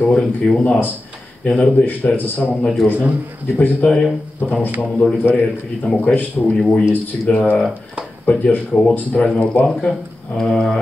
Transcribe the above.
Рынка и у нас НРД считается самым надежным депозитарием, потому что он удовлетворяет кредитному качеству, у него есть всегда поддержка от Центрального банка.